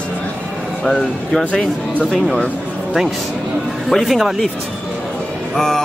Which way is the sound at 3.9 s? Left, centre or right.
Centre.